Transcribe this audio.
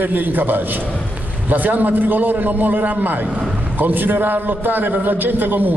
E incapaci. La fiamma tricolore non mollerà mai, continuerà a lottare per la gente comune.